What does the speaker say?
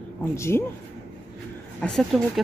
En jean, à 7,99 €.